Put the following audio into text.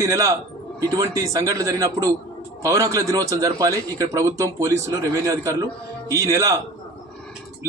నెల ఇటువంటి సంఘటనలు జరిగినప్పుడు పౌర హక్కుల దినోత్సవం జరపాలి. ఇక్కడ ప్రభుత్వం, పోలీసులు, రెవెన్యూ అధికారులు ఈ నెల.